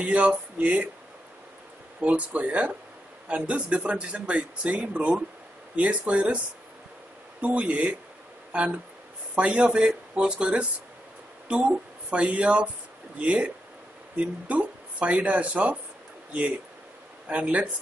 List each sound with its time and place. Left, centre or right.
0.0 s speech: right
2.0 s speech: right
17.3 s speech: right